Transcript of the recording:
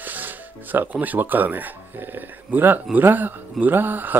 さあ、この人ばっかだね。村原。